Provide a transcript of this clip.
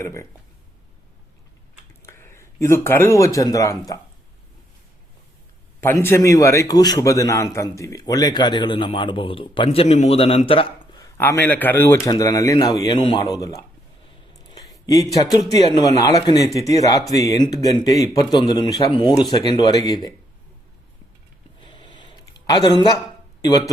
ಇರಬೇಕು. ಇದು ಕರಗುವ ಚಂದ್ರ ಅಂತ. ಪಂಚಮಿವರೆಗೂ ಶುಭ ದಿನ ಅಂತಂತೀವಿ. ಒಳ್ಳೆ ಕಾರ್ಯಗಳನ್ನು ಮಾಡಬಹುದು. ಪಂಚಮಿ ಮುಗಿದ ನಂತರ ಆಮೇಲೆ ಕರಗುವ ಚಂದ್ರನಲ್ಲಿ ನಾವು ಏನೂ ಮಾಡೋದಿಲ್ಲ. ಈ ಚತುರ್ಥಿ ಅನ್ನುವ ನಾಲ್ಕನೇ ತಿಥಿ ರಾತ್ರಿ 8 ಗಂಟೆ 21 ನಿಮಿಷ 3 ಸೆಕೆಂಡ್ವರೆಗೆ ಇದೆ. ಆದ್ದರಿಂದ ಇವತ್ತು.